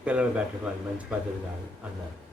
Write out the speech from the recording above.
పిల్లలు పెట్టడం అది మంచి పద్ధతి కాదు అన్నారు.